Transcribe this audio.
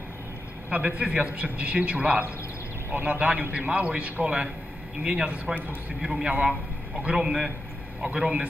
Ta decyzja sprzed 10 lat o nadaniu tej małej szkole imienia zesłańców Sybiru miała ogromny, ogromny